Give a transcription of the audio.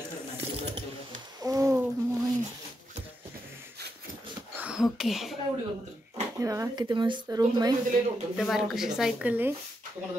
O my, okay. हे बघा किती मस्त रूम आहे. इथं बारकशी सायकल आहे.